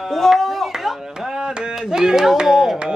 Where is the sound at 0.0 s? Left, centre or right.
Centre.